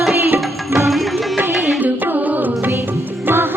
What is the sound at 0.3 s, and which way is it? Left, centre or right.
Music, right.